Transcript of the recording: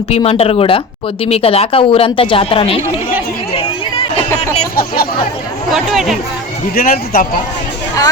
కొనిపించమంటారు కూడా. పొద్దుమీక దాకా ఊరంతా జాతరనే. బిడ్డ తప్ప.